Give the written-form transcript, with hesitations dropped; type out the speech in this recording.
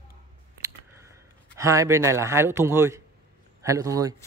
Hai bên này là hai lỗ thông hơi, hai lỗ thông hơi.